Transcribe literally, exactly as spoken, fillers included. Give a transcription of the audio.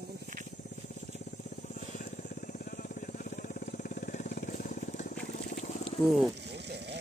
ఓ.